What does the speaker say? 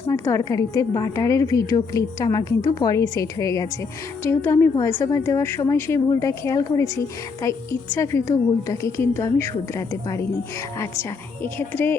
আমার তরকারিতে বাটারের ভিডিও ক্লিপটা আমার কিন্তু পরেই সেট হয়ে গেছে। যেহেতু আমি ভয়েস ওভার দেওয়ার সময় সেই ভুলটা খেয়াল করেছি, তাই ইচ্ছাকৃত ভুলটাকে কিন্তু আমি শুধরাতে পারিনি। আচ্ছা, এক্ষেত্রে।